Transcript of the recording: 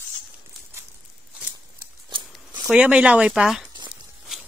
Kuya, may laway pa?